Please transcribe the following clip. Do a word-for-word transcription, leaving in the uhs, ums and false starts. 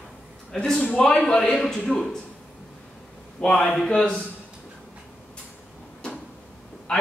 And this is why we are able to do it. Why? Because